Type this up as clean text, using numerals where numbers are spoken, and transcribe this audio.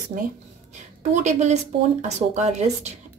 इसमें 2 tablespoon Ashoka wrist.